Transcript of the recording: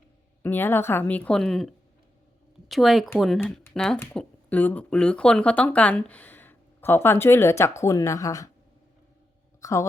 เนี้ยแหละค่ะ มีคน ช่วยคุณนะ หรือคนเขาต้องการ ขอความช่วยเหลือจากคุณนะคะ เขา